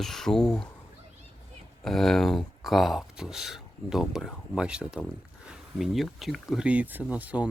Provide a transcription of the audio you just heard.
Кактус. Добре, бачите, там міньйончик гріється на сонці.